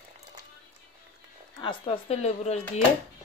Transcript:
আস্তে আস্তে লেবু রস দিয়ে।